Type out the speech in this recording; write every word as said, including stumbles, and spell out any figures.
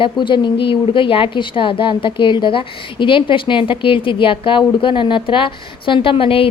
ಪೂಜಾ, ನಿಂಗೆ ಈ ಹುಡುಗ ಯಾಕೆ ಇಷ್ಟ ಆದ ಅಂತ ಕೇಳಿದಾಗ, ಇದೇನು ಪ್ರಶ್ನೆ ಅಂತ ಕೇಳ್ತಿದ್ಯಾ ಅಕ್ಕ, ಹುಡುಗ ನನ್ನ ಹತ್ರ ಸ್ವಂತ ಮನೆ.